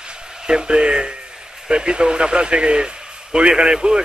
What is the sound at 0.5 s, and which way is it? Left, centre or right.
Speech, centre.